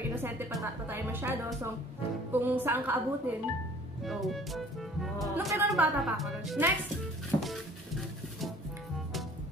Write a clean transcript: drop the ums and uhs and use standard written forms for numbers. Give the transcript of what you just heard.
Inosente pa tayo masyado. So, kung saan ka abutin, go. No, pero nung bata pa ako. Next!